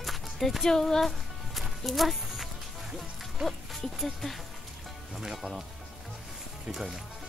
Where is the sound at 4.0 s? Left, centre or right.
Centre.